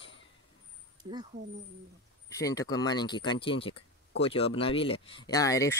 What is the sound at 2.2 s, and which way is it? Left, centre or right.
Speech, centre.